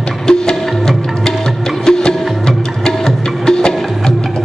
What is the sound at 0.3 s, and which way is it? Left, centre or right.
Music, centre.